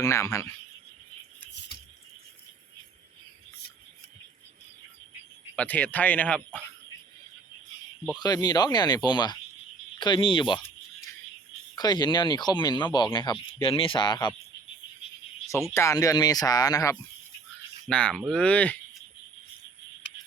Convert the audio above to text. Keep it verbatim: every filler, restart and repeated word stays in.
งน้ำหัน ประเทศไทยนะครับ บ่เคยมีดอกแนวนี่ผมว่า เคยมีอยู่บ่ เคยเห็นแนวนี้คอมเมนต์มาบอกนะครับ เดือนเมษาครับ สงกรานต์เดือนเมษานะครับ น้ำเอ้ย